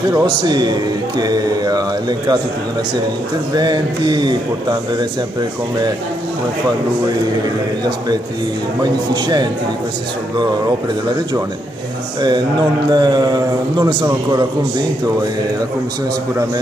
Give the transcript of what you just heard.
Rossi, che ha elencato tutta una serie di interventi, portandole sempre come fa lui gli aspetti magnificenti di queste opere della regione. Non ne sono ancora convinto e la Commissione sicuramente.